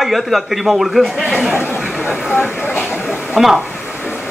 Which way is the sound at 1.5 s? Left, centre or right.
Left.